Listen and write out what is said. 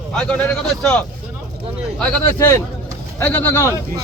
আয় কোন এটা কত হচ্ছে? আয় কত হচ্ছেন? এই কত কোন?